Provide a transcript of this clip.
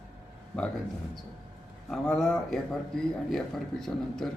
बागायतदारांचं. आम्हाला FRP आणि FRPच्या नंतर.